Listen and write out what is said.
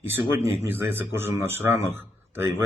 І сьогодні, мені здається, кожен наш ранок та й